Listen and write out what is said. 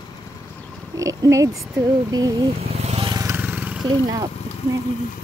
It needs to be cleaned up.